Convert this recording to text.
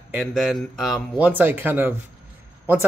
And then once I